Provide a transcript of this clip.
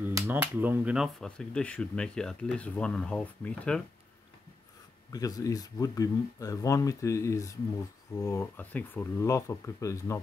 Not long enough. I think they should make it at least 1.5 meter, because it would be 1 meter is more for, I think for a lot of people is not.